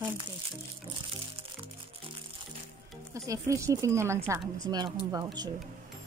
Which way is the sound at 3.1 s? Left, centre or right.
Centre.